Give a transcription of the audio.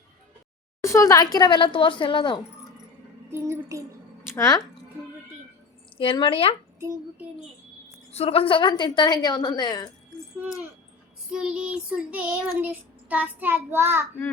ಸುಲ್ದು ಹಾಕಿರವೆಲ್ಲ ತೋರ್ಸಿ ಎಲ್ಲದವು. ತಿಂದ್ಬಿಟ್ಟಿನಿ. ಹಾಂ? ತಿಂದ್ಬಿಟ್ಟಿನಿ. ಏನು ಮಾಡಿಯಾ? ತಿಂದ್ಬಿಟ್ಟಿನಿ. ಸುರ್ಕೊಂಡ್ ಸುರ್ಕೊಂಡ್ ತಿಂತಾನೆ ಇದೆಯಾ ಒಂದೊಂದೇ? ಸುಲಿ ಸುಲ್ದೆ ಒಂದಿಷ್ಟು ಜಾಸ್ತಿ ಆದ್ವಾ.